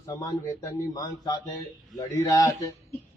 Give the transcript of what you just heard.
સમાન વેતનની માંગ સાથે લડી રહ્યા છે.